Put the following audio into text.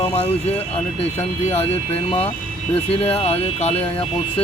આવ્યું છે અને સ્ટેશનથી આજે ટ્રેનમાં બેસીને આજે કાલે અહીંયા પહોંચશે.